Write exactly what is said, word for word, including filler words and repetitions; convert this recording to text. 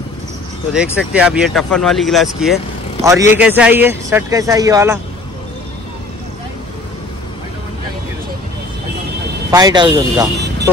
तो देख सकते हैं आप, ये टफन वाली गिलास की है। और ये कैसा है, ये सेट कैसा है ये वाला? फाइव थाउजेंड का। तो।